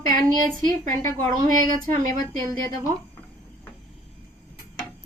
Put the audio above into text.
Pan নিয়েছি, প্যানটা গরম হয়ে গেছে, আমি এবার তেল দিয়ে দেবো।